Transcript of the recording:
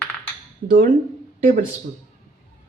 2 tablespoon.